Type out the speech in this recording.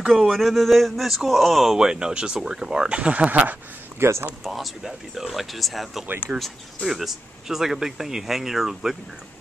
Going and then they score. Oh wait, no, it's just a work of art. You guys, how boss would that be though? Like to just have the Lakers. Look at this. It's just like a big thing you hang in your living room.